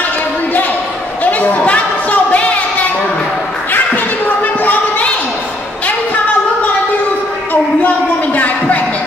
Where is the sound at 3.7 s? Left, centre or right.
Left.